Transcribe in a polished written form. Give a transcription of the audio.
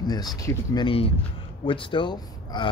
This CubicMini wood stove.